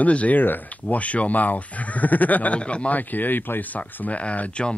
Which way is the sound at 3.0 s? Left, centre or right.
Left.